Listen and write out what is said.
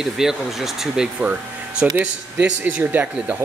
The vehicle was just too big for her. So this is your Decklid. The